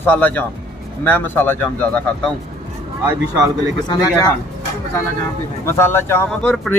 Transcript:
मसाला चाप, मैं मसाला चाप ज़्यादा खाता हूँ। आज विशाल को लेके, तूने क्या खाना? मसाला चाप ही खाएं। मसाला चाप और पनीर।